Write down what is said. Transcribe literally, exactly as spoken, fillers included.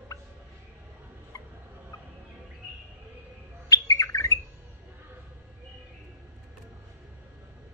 (no speech)